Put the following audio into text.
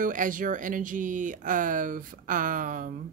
As your energy of